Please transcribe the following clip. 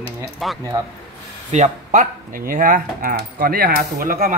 อย่างเงี้ยนี่ครับ เสียบปัดอย่างนี้ฮะก่อนที่จะหาศูนย์เราก็มา